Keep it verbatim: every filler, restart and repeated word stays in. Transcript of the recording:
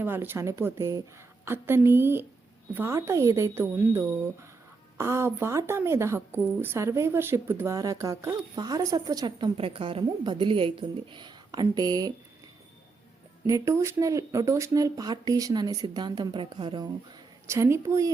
వాళ్ళు చనిపోతే అతని వాటా ఏదైతే ఉందో ఆ వాటా మీద హక్కు సర్వైవర్షిప్ ద్వారా కాక వారసత్వ చట్టం ప్రకారము బదిలీ అవుతుంది. అంటే నెటోషనల్ నొటోషనల్ పార్టీషన్ అనే సిద్ధాంతం ప్రకారం చనిపోయే.